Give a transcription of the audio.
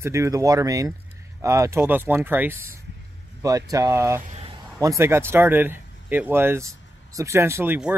To do the water main, told us one price, but once they got started, it was substantially worse.